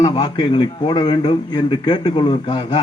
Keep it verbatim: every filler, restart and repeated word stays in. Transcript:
வாக்கு எங்களுக்கு போட வேண்டும் என்று கேட்டுக்கொள்வதற்காக தான்.